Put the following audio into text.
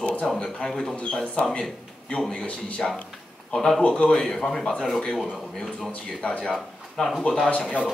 在我们的开会通知单上面有我们一个信箱。好，那如果各位也方便把资料留给我们，我们也会主动寄给大家。那如果大家想要的。